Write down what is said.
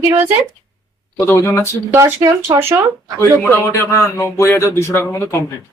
কি রয়েছে? কত ওজন আছে? 10 গ্রাম 600। ওই মোটামুটি আপনার 90,200 টাকার মতো কমপ্লিট।